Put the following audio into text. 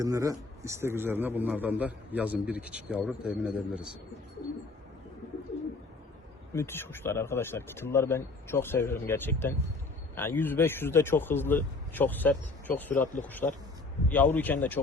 İstek üzerine bunlardan da yazın bir iki çift yavru temin edebiliriz. Müthiş kuşlar arkadaşlar. Kittle'lar ben çok seviyorum gerçekten. Yani 100-500'de çok hızlı, çok sert, çok süratli kuşlar. Yavruyken de çok